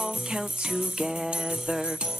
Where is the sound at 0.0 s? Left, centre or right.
Right.